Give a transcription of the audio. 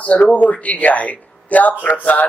सर्व गोष्टी ज्या आहेत त्या प्रकार.